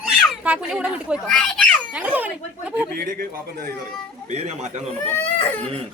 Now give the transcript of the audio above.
കാക്കുവിന്റെ കൂടെ വീട്ടിൽ പോയിക്കോ. ഞങ്ങൾ പോവാണ്. ഈ പീടിയൊക്കെ വാപ്പ എന്താ ചെയ്തറിയോ? പേര് ഞാൻ മാറ്റാന്ന് പറഞ്ഞപ്പോ.